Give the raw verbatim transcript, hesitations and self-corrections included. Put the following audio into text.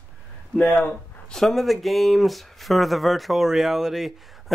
Now, some of the games for the virtual reality,